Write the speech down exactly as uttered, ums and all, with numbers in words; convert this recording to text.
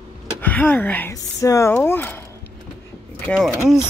All right, so go.